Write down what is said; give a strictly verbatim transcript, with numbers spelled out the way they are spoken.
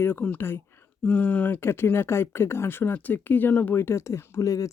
এরকমটাই। ক্যাটরিনা কাইফকে গান শোনাচ্ছে, কী যেন বইটাতে ভুলে গেছি।